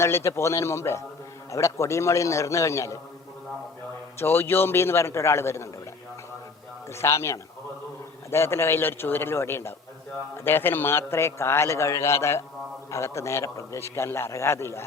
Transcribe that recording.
എഴുന്നള്ളിച്ച് പോകുന്നതിന് മുമ്പേ അവിടെ കൊടിമൊളി നേർന്നു കഴിഞ്ഞാൽ ചോയ്യോമ്പി എന്ന് പറഞ്ഞിട്ട് ഒരാൾ വരുന്നുണ്ട് ഇവിടെ. സ്വാമിയാണ്. അദ്ദേഹത്തിന്റെ കയ്യിലൊരു ചൂരൽ വടിയുണ്ടാവും. അദ്ദേഹത്തിന് മാത്രമേ കാല് കഴുകാതെ അകത്ത് നേരെ പ്രവേശിക്കാനുള്ള അർഹതയില്ല.